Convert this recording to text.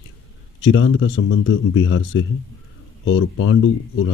चिरांद का संबंध बिहार से है और पांडु